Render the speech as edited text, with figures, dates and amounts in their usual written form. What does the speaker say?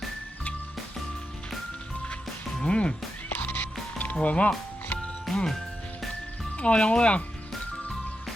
อร่อยมาก อร่อยจังเลยอ่ะ